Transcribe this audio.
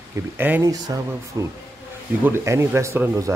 Can be any sour fruit. You go to any restaurant also.